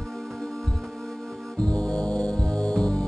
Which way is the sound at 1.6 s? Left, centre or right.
Centre.